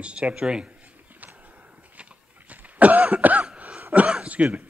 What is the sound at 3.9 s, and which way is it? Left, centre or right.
Speech, centre.